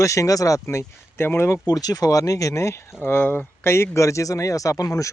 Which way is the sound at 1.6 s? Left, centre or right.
Left.